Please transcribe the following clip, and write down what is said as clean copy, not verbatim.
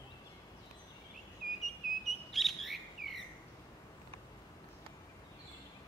(no speech)